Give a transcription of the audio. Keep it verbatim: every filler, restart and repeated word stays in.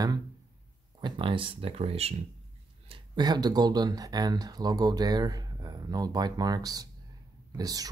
M. Quite nice decoration. We have the golden N logo there, uh, no bite marks. This